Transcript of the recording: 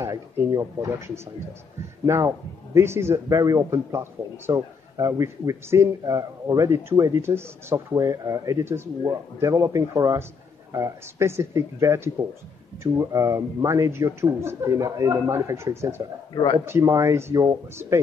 In your production centers. Now, this is a very open platform. So we've seen already two editors, software editors, who are developing for us specific verticals to manage your tools in a manufacturing center, optimize your space.